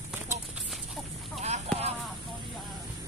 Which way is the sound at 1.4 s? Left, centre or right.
Right.